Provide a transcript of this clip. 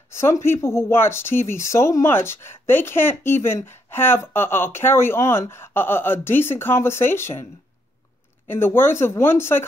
Some people who watch TV so much, they can't even have a carry on a decent conversation. In the words of one